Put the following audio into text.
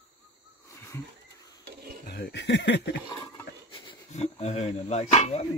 Ahoi na like suan.